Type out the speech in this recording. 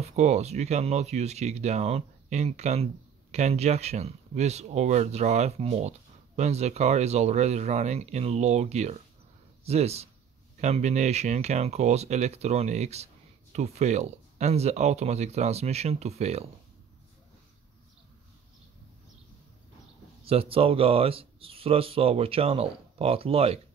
Of course, you cannot use kickdown in conjunction with overdrive mode when the car is already running in low gear. This combination can cause electronics to fail and the automatic transmission to fail. That's all guys. Subscribe to our channel, put like.